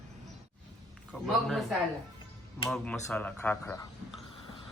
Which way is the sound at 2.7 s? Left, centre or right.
Centre.